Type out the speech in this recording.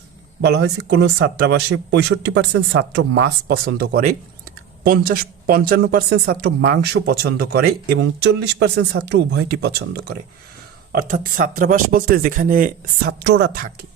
বলা হয়েছে কোনো ছাত্রাবাসে 65% ছাত্র মাছ পছন্দ করে, 55% ছাত্র মাংস পছন্দ করে এবং 40% ছাত্র উভয়টি পছন্দ করে। অর্থাৎ ছাত্রাবাস বলতে যেখানে ছাত্ররা থাকে।